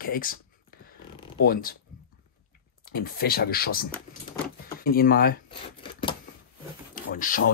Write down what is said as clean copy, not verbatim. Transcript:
Cakes und im Fächer geschossen. In ihn mal und schau.